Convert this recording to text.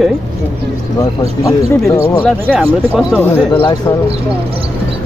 है। घर फर्किने। अस्ति चाहिँ फेरि खुला छ क्या हाम्रो चाहिँ, कस्तो हो? त लाग्छ होला।